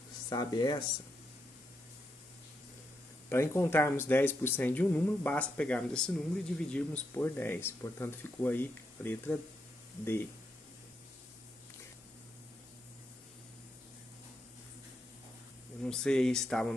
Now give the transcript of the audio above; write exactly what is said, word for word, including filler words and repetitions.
Sabe essa? Para encontrarmos dez por cento de um número, basta pegarmos esse número e dividirmos por dez. Portanto, ficou aí a letra D. Eu não sei se estava